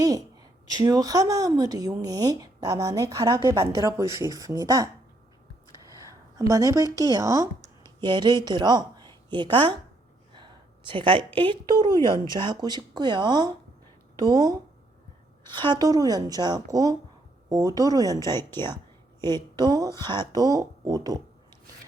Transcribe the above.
주요 하마음을 이용해 나만의 가락을 만들어 볼 수 있습니다. 한번 해볼게요. 예를 들어 얘가 제가 1도로 연주하고 싶고요. 또 4도로 연주하고 5도로 연주할게요. 1도, 4도, 5도.